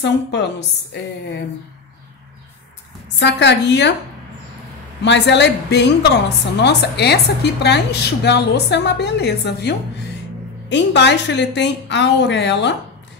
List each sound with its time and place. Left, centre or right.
0.0 s a woman's voice: left
3.2 s a woman's voice: left
5.0 s a woman's voice: left